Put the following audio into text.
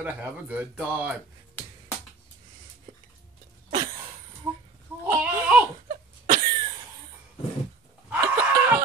Gonna have a good time.